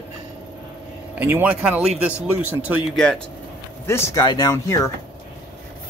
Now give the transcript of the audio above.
And you want to kind of leave this loose until you get this guy down here.